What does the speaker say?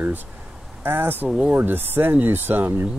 Ask the Lord to send you some. You